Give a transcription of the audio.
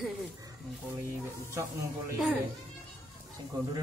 Ngungkuli wek Ucok, ngungkuli wek sing gondol.